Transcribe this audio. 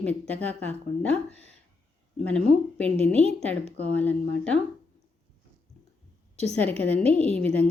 మెత్తగా కాకుండా మనము పిండిని తడుపుకోవాలన్నమాట. చూసారు కదండి, ఈ విధంగా.